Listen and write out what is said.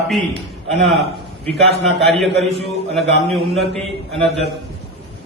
આપી અને વિકાસના કાર્ય કરીશું અને ગામની ઉન્નતિ અને.